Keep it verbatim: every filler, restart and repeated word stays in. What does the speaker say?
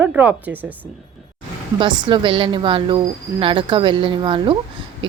Drop చేసేసింది. బస్సులో వెళ్ళని వాళ్ళు, నడక వెళ్ళని వాళ్ళు.